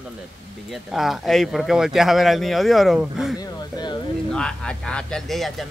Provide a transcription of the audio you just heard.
Billete. Ah, ey, ¿por qué volteas a ver al niño de oro? No, aquel día.